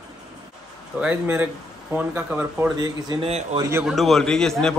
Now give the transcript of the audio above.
तो गाइस मेरे फोन का कवर फोड़ दिया किसी ने, और ये गुड्डू बोल रही है कि इसने।